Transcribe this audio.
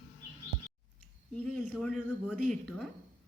ಈಗ ಇಲ್ಲಿ ತೊಗೊಂಡಿರೋದು ಗೋಧಿ ಹಿಟ್ಟು.